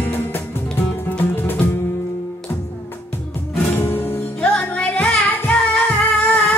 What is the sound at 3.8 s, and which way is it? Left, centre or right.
Music, left.